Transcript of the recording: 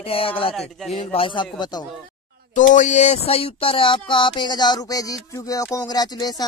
है या गलत है, ये भाई साहब को बताओ। तो ये सही उत्तर है आपका, आप 1000 रुपए जीत चुके हो, कॉन्ग्रेचुलेशन।